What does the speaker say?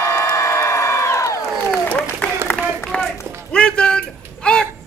With an